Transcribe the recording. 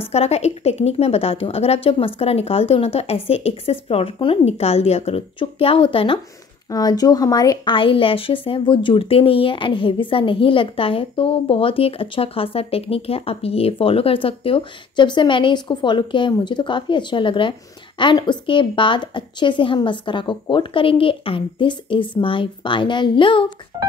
Mascara का एक technique मैं बताती हूँ। अगर आप जब मस्करा निकालते हो ना तो ऐसे एक्सेस प्रोडक्ट को ना निकाल दिया करो। जो क्या होता है ना, जो हमारे आई लैशेस हैं वो जुड़ते नहीं है एंड हेवी सा नहीं लगता है। तो बहुत ही एक अच्छा खासा टेक्निक है, आप ये फॉलो कर सकते हो। जब से मैंने इसको फॉलो किया है मुझे तो काफ़ी अच्छा लग रहा है। एंड उसके बाद अच्छे से हम मस्करा को कोट करेंगे and this is my final look.